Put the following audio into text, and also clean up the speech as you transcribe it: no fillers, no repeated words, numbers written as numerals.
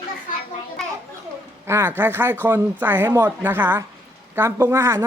ค่อยๆคนใส่ให้หมดนะคะ การปรุงอาหาร